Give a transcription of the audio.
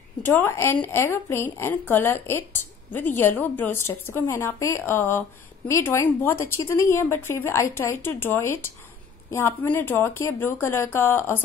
Draw an aeroplane and colour it with yellow blue strips. देखो मैंने यहाँ पे मेरी ड्राइंग बहुत अच्छी तो नहीं है, बट फिर भी I try to draw it. यहाँ पे मैंने ड्रॉ किया ब्लू कलर का,